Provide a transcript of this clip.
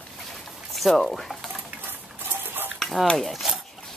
So, oh yeah.